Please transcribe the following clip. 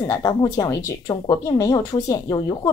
呢，到目前为止，中国并没有出现由于货。